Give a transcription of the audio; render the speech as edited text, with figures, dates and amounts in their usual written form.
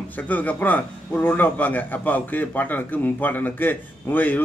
செத்ததுக்கப்புறம் ஒரு உருண்டை வைப்பாங்க. அப்பாவுக்கு, பாட்டனுக்கு, முப்பாட்டனுக்கு,